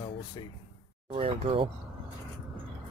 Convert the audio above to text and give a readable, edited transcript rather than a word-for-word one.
We'll see. Rare girl.